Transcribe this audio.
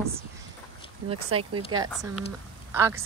It looks like we've got some ox.